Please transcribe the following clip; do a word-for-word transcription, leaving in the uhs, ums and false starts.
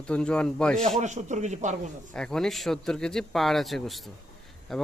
নতুন জোয়ান বয়স। এখন সত্তর কেজি পার গোছ আছে। এখনই সত্তর কেজি পার আছে গোস্ত।